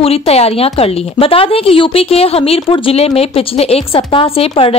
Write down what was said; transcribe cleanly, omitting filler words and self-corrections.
पूरी तैयारियां कर ली हैं। बता दें कि यूपी के हमीरपुर जिले में पिछले एक सप्ताह से पड़